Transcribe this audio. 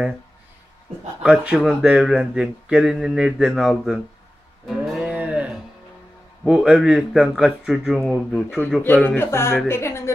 Kaç yılında evlendin? Gelini nereden aldın? Bu evlilikten kaç çocuğun oldu? Çocukların isimleri? Gelinin.